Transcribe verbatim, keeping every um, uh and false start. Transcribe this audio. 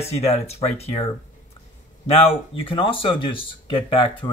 See that it's right here. Now, you can also just get back to